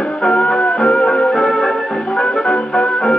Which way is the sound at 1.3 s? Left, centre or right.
Centre.